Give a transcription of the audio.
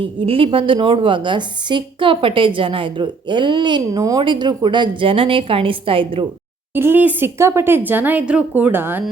ಇಲ್ಲಿ ಬಂದು ನೋಡುವಾಗ ಸಿಕ್ಕಾಪಟ್ಟೆ ಜನ ಇದ್ದರು. ಎಲ್ಲಿ ನೋಡಿದರೂ ಕೂಡ ಜನನೇ ಕಾಣಿಸ್ತಾ ಇದ್ರು. ಇಲ್ಲಿ ಸಿಕ್ಕಾಪಟ್ಟೆ ಜನ ಇದ್ದರೂ ಕೂಡ.